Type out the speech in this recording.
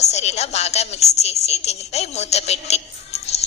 ఒకసారి ఇలా బాగా మిక్స్ చేసి దీనిపై మూత పెట్టి.